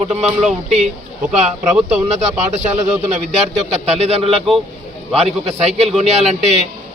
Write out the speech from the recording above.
కుటుంబంలో పుట్టి ఒక ప్రభుత్వ ఉన్నత పాఠశాల చదువుతున్న విద్యార్థి యొక్క తల్లిదండ్రులకు వారికి ఒక సైకిల్ కొనియాలంటే.